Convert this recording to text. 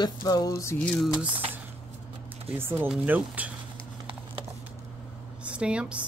With those, use these little note stamps.